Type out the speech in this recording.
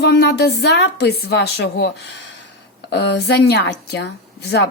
Вам треба запис вашого заняття.